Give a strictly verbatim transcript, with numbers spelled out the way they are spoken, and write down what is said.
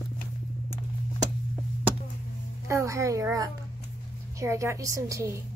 Oh, hey, you're up. Here, I got you some tea.